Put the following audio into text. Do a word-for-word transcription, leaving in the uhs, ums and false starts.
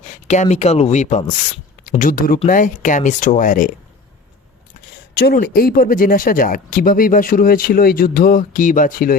Chemical weapons. যুদ্ধরূপ নেয় chemist ওয়ারে। চলুন এই পর্বে জেনে আসা যাক কিভাবেই বা শুরু হয়েছিল এই যুদ্ধ, কী বা ছিল।